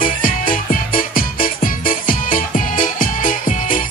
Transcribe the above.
(no speech)